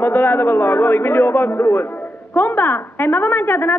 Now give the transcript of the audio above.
Abbandonate pe lloco, quindi 'o posto vuosto. Cumpà, e ma ve mangiate n'atu